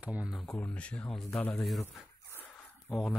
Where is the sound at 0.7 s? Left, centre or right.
Centre.